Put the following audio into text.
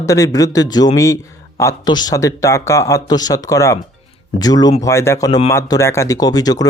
বিরুদ্ধে জমি আত্মসাতের টাকা আত্মসাৎ করা, জুলুম, ভয় দেখানো, মারধর একাধিক অভিযোগ।